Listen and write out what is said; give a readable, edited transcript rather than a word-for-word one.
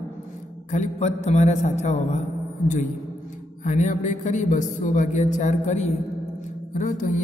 ખાલી પદ તમારા સાચા હોવા જોઈએ. આને આપણે કરીએ 200 ભાગ્યા 4 કરીએ, બરાબર? તો અહીંયા.